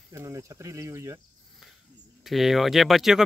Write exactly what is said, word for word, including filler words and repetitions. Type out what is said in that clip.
इन्होंने छतरी ली हुई है। ठीक हो, ये बच्चे को।